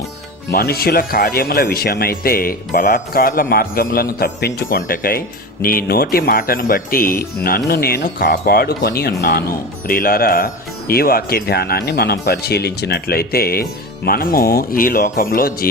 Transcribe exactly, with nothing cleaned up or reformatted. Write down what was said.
మనుష్యుల కార్యముల విషయమైతే బలాత్కారుల మార్గములను తప్పించుకొంటకై నీ నోటి మాటను బట్టి నన్ను నేను కాపాడుకొని ఉన్నాను. ప్రియులారా, ఈ వాక్య ధ్యానాన్ని మనం పరిశీలించినట్లయితే మనము ఈ లోకంలో జీ.